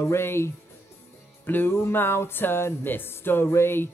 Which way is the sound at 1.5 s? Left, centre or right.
Left.